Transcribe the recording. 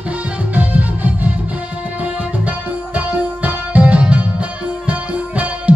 (no speech)